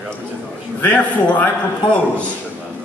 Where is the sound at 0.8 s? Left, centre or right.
Centre.